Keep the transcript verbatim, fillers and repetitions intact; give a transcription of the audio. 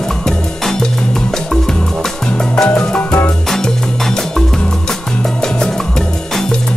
(no speech)